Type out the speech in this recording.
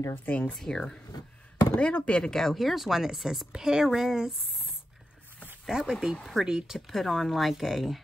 Things here a little bit ago. Here's one that says Paris. That would be pretty to put on like a